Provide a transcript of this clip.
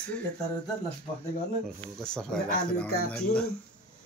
यता र उता ल बस्दै गर्नु। ओहो, सफा। आलु काट्ने।